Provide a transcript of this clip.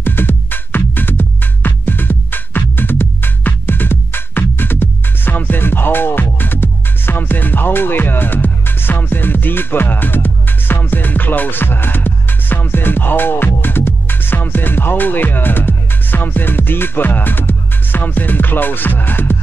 Something whole, something holier, something deeper, something closer, something whole, something holier, something deeper, something closer.